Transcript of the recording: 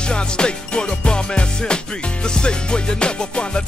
State where the bomb ass hemp be. The state where you never find a